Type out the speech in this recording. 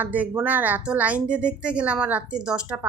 আর দেখবো না। আর এত লাইন দিয়ে দেখতে গেলে আমার রাত্রি 10টা।